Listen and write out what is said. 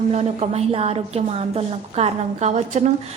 ఒక మహిళ ఆరోగ్యం ఆందోళనకు కారణం కావచ్చును.